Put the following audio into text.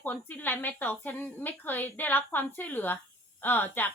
คนสิ้นไร้ไม้ตอกฉันไม่เคยได้รับความช่วยเหลือ จาก